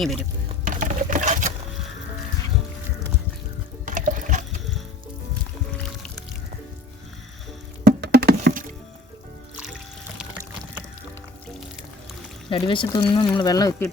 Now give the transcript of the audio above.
വരും. അടിവശത്തൊന്നും നമ്മൾ വെള്ളം.